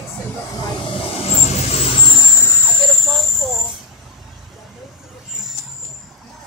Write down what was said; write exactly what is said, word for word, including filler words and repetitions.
It look like. I get a phone call.